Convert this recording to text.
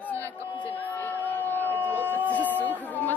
Zo'n kappen zijn fake. Het wordt zo gewoon, maar.